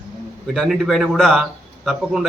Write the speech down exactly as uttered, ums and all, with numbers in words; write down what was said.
వీటన్నింటిపైన కూడా తప్పకుండా.